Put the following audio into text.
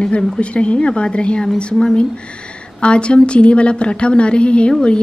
घर में खुश रहें, आबाद रहें, आमीन सुम्मा आमीन। आज हम चीनी वाला पराठा बना रहे हैं और ये।